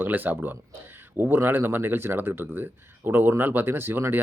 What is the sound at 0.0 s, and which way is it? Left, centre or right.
Speech, right.